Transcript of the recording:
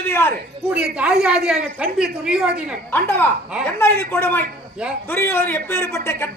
யாரு? கூடிய தாயாதியாக தம்பி துரியோதனன். அண்டவா, என்ன இது கொடுமை? துரியோதனன் எப்பேற்பட்ட கெட்ட